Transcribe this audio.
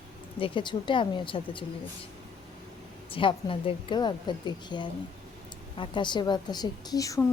দেখে ছুটে আমিও ছাদে চলে গেছি যে আপনাদেরকেও একবার দেখিয়ে আনি। আকাশে বাতাসে কি সুন্দর।